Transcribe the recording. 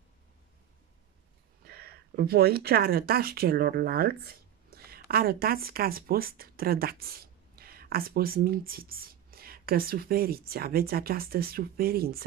Voi ce arătați celorlalți, arătați că ați fost trădați, ați fost mințiți, că suferiți, aveți această suferință.